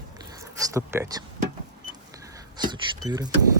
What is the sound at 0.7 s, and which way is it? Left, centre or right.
Speech, centre.